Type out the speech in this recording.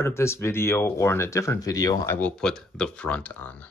Part of this video or in a different video, I will put the front on.